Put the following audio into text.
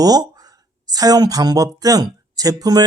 사용 방법 등 제품을